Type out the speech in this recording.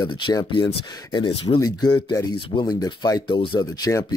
Other champions, and it's really good that he's willing to fight those other champions.